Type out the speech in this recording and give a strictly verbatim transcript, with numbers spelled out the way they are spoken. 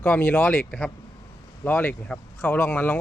ก็มีล้อเหล็กนะครับ ล้อเหล็กนะครับ เข้าร่องมันร่อง